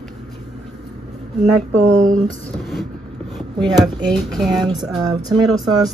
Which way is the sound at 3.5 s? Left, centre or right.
Centre.